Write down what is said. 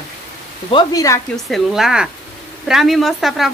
Vou virar aqui o celular pra me mostrar pra